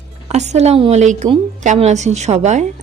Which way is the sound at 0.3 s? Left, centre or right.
Right.